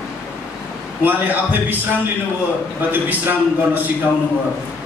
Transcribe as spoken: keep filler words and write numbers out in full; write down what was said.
उहाँले आफै विश्राम लिनुभयो र त्यो विश्राम गर्न सिकाउनु भयो।